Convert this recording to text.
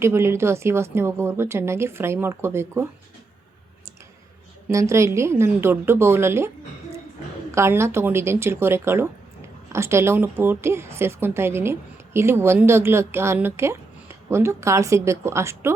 ಬೆಳ್ಳುಳ್ಳಿದು ಹಸಿ ವಾಸನೆ ಹೋಗೋವರೆಗೂ ಚೆನ್ನಾಗಿ ಫ್ರೈ ಮಾಡ್ಕೋಬೇಕು. ನಂತರ ಇಲ್ಲಿ ನಾನು ದೊಡ್ಡ ಬೌಲಲ್ಲಿ ಕಾಳನ್ನ ತೊಗೊಂಡಿದ್ದೇನೆ, ಚಿಲ್ಕೋರೆ ಕಾಳು. ಅಷ್ಟೆಲ್ಲವನ್ನು ಪೂರ್ತಿ ಸೇರಿಸ್ಕೊತಾ ಇದ್ದೀನಿ. ಇಲ್ಲಿ ಒಂದು ಅಗಲ ಅನ್ನಕ್ಕೆ ಒಂದು ಕಾಳು ಸಿಗಬೇಕು ಅಷ್ಟು.